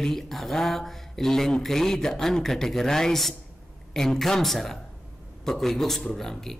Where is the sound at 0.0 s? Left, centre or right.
Centre.